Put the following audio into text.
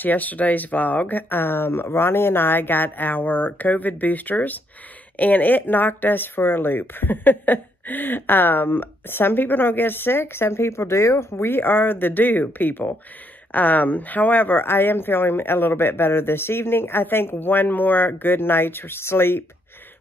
Yesterday's vlog, Ronnie and I got our COVID boosters, and it knocked us for a loop. Some people don't get sick, some people do. We are the do people. However, I am feeling a little bit better this evening. I think one more good night's sleep.